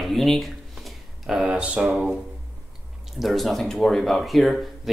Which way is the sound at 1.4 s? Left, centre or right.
Centre.